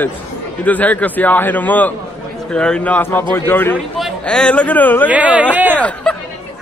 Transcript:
He does haircuts, y'all hit him up. You already know, it's my boy Jody. Hey, look at him, look at him. Yeah.